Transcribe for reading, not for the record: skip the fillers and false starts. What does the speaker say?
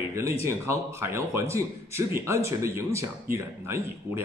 人类健康、海洋环境、食品安全的影响依然难以估量。